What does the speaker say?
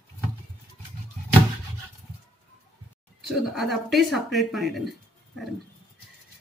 So அதை அப்படியே separate பண்ணிவிடுங்க. பாருங்க.